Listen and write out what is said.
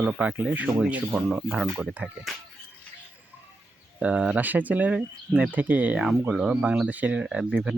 পাকলে সবুজ বর্ণ ধারণ করে থাকে। রাজশাহী জেলার থেকে আমগুলো বাংলাদেশের বিভিন্ন।